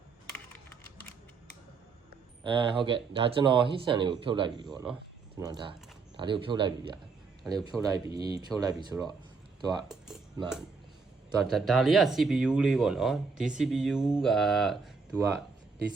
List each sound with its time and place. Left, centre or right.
2.4 s speech: centre
11.4 s speech: centre